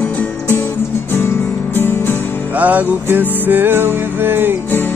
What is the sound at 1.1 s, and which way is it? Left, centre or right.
Music, left.